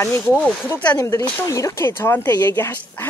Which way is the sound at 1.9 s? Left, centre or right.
Left.